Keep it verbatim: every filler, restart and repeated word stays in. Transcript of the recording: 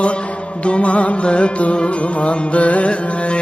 Dumanlı dumanlı.